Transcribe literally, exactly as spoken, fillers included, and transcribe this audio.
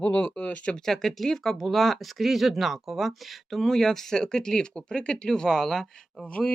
Було, щоб ця кетлівка була скрізь однакова, тому я все кетлівку прикетлювала.